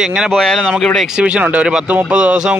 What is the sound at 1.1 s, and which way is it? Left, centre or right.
Speech, right.